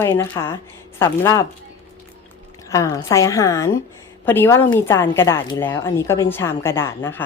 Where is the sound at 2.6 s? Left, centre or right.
Centre.